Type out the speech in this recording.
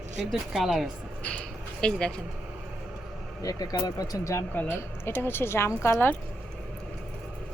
কিন্তু কালার আছে। এই যে দেখেন, এই একটা কালার পাচ্ছেন জাম কালার। এটা হচ্ছে জাম কালার।